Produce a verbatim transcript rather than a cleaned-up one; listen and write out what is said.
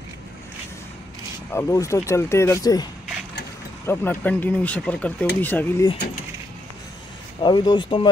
अब दोस्तों चलते इधर से और अपना कंटिन्यू सफ़र करते उड़ीसा के लिए। अभी दोस्तों मैं।